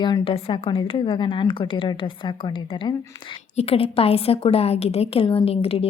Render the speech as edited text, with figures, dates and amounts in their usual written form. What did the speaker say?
ಒಂದು ಡ್ರೆಸ್ ಹಾಕ್ಕೊಂಡಿದ್ರು, ಇವಾಗ ನಾನು ಕೊಟ್ಟಿರೋ ಡ್ರೆಸ್ ಹಾಕ್ಕೊಂಡಿದ್ದಾರೆ. ಈ ಕಡೆ ಪಾಯಸ ಕೂಡ ಆಗಿದೆ. ಕೆಲವೊಂದು ಇಂಗ್ರೀಡಿಯೆಂಟ್ಸ್.